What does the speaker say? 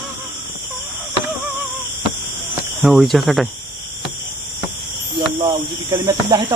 হ্যাঁ, ওই জায়গাটায়।